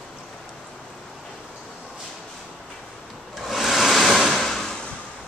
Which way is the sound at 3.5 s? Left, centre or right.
Centre.